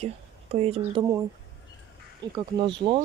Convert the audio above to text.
Поедем домой. И как назло,